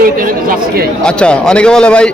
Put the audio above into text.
আচ্ছা, অনেকে বলে ভাই।